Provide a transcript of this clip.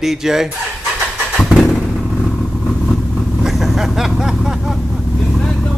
DJ.